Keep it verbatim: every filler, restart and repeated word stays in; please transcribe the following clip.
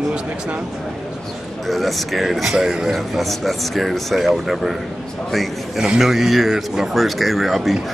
Louis Knicks now? Yeah, that's scary to say, man. That's that's scary to say. I would never think in a million years when I first came here I'd be.